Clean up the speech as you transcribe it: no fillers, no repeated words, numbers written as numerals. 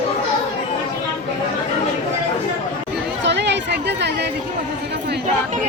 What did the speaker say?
চলে এই সাইড দিয়ে যাই, যাই দেখি বসা জায়গা পাই।